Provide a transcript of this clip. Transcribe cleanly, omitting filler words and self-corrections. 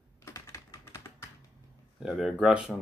Yeah, the aggression.